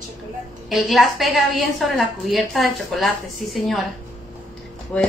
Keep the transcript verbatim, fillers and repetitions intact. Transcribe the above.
Chocolate. El glass pega bien sobre la cubierta de chocolate, sí señora. Puede